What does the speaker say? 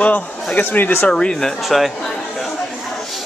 Well, I guess we need to start reading it. Should I?